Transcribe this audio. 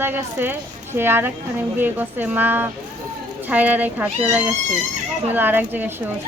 গেছে, সে আর একখানে বিয়ে করছে, মা ছাইরা রেখা চলে গেছে, চলে আর এক জায়গায় সে।